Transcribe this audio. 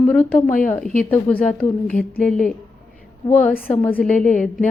अमृतमय हितगुजातून घेतलेले व समजलेले.